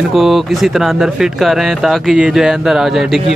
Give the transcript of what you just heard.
इनको किसी तरह अंदर फिट कर रहे हैं ताकि ये जो है अंदर आ जाए डिग्गी।